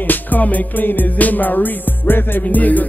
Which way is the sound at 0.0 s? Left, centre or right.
Left.